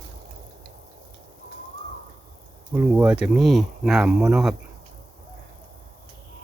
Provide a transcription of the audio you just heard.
บ่รู้ว่าจะมีน้ำบ่เนาะครับ